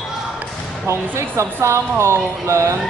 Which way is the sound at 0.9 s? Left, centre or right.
Right.